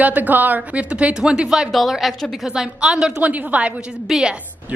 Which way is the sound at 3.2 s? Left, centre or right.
Right.